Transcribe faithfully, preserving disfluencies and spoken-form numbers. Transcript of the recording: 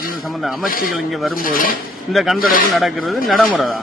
சம்பந்த அமைச்சுகள் இங்கே வரும்போதும் இந்த கண்துடைப்பு நடக்கிறது நடைமுறை தான்.